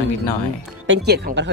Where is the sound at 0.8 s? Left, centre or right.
Right.